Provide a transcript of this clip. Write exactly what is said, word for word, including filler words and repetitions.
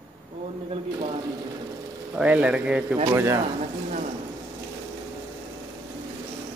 वो निकल गई बाहर। ओए लड़के चुप हो जा।